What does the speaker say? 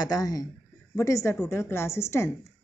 हैं। What is the total class strength?